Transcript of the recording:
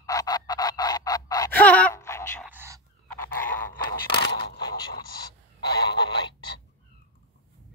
Haha. Vengeance. I am vengeance. I am vengeance. I am the night.